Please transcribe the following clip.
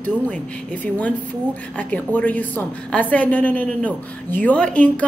Doing? If you want food, I can order you some. I said, no, no, no, no, no. Your income.